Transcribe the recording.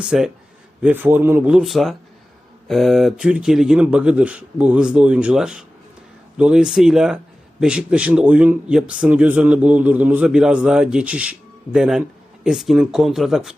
Ve formunu bulursa Türkiye Ligi'nin bug'ıdır bu hızlı oyuncular. Dolayısıyla Beşiktaş'ın da oyun yapısını göz önünde bulundurduğumuzda biraz daha geçiş denen eskinin kontratak.